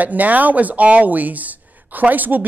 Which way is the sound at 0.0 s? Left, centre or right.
Right.